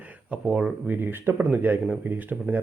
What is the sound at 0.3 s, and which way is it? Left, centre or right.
Speech, centre.